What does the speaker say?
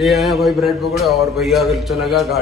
ये है भाई ब्रेड पकौड़े, और भैया चला गया।